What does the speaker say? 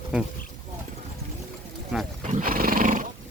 นะ